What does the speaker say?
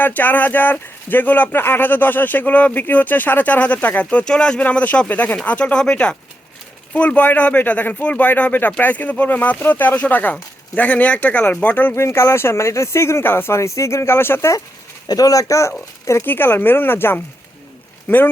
4000, যেগুলো আপনার 8000, 10,000, সেগুলো বিক্রি হচ্ছে 4500 টাকা। তো চলে আসবেন আমাদের শপে। দেখেন আঁচলটা হবে এটা, ফুল বডিটা হবে এটা। দেখেন ফুল বডিটা হবে এটা। প্রাইস কিন্তু পড়বে মাত্র 1300 টাকা। দেখেন এই একটা colour, bottle green colour, মানে এটা sea green colour, sorry sea green colour সাথে এটা হলো একটা, এটা কি কালার, মেরুন না জাম? মেরুন।